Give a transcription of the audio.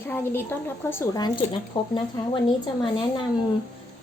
ค่ะยินดีต้อนรับเข้าสู่ร้านจุดนัดพบนะคะ วันนี้จะมาแนะนำ